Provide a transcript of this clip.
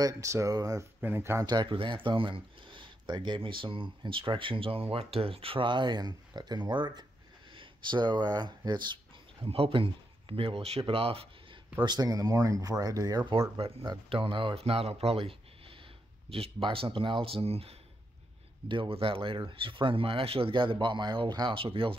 So I've been in contact with Anthem, and they gave me some instructions on what to try, and that didn't work. So I'm hoping to be able to ship it off first thing in the morning before I head to the airport, but I don't know. If not, I'll probably just buy something else and deal with that later. It's a friend of mine, actually the guy that bought my old house with the old